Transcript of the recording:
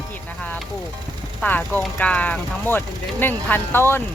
กิจนะคะ ปลูกป่าโกงกางทั้งหมด 1,000 ต้น